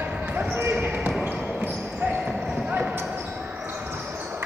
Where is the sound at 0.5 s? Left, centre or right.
Right.